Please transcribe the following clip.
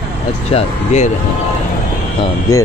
अच्छा दे रहे हैं, हाँ दे।